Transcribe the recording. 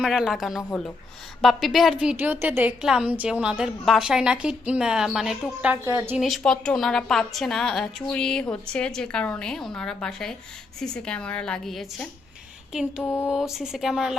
Camera লাগানো হলো। বাপ্পি বেহার ভিডিওতে দেখলাম যে ওনাদের বাসায় নাকি মানে টুকটাক জিনিসপত্র ওনারা পাচ্ছে না, চুরি হচ্ছে, যে কারণে ওনারা বাসায় সিসি ক্যামেরা লাগিয়েছে। কিন্তু সিসি ক্যামেরা।